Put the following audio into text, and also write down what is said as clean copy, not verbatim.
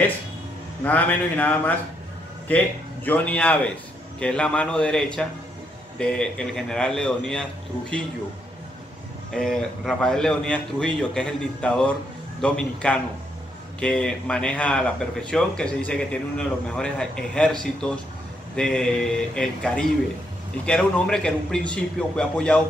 Es nada menos y nada más que Johnny Abbes, que es la mano derecha del general Leonidas Trujillo, Rafael Leonidas Trujillo, que es el dictador dominicano que maneja a la perfección, que se dice que tiene uno de los mejores ejércitos del Caribe, y que era un hombre que en un principio fue apoyado.